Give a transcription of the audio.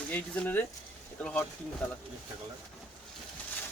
এই ডিজাইনের এটা হলো hot pink colour. একটা কালার।